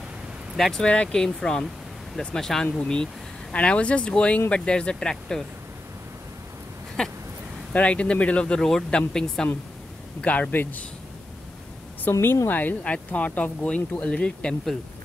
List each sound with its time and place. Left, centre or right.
0.6 s speech: centre
0.8 s speech: left
1.1 s speech: centre
7.0 s speech: centre
7.7 s speech: left
8.5 s speech: centre
10.2 s speech: left
10.5 s a man's voice: left
12.1 s speech: left
12.4 s speech: left; by 14.5 s centre